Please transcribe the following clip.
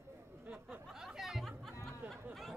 Okay.